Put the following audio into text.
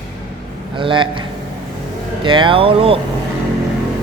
นั่นแหละ แจ๋วลูก